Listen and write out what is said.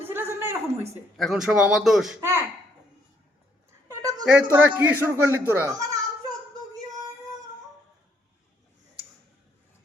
ছিল জন্য এরকম হয়েছে। এখন সব আমার দোষ। হ্যাঁ, এটা এই তোরা কি শুরু করলি তোরা? আমার আম সত্য কি হয়ে গেল?